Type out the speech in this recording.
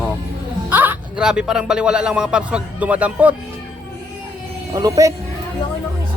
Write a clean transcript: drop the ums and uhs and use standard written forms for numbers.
Oh. Ah, grabe, parang baliwala lang mga paps pag dumadampot. Ang lupit. Laki ng.